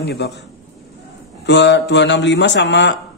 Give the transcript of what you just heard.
Ini Pak. 265 sama.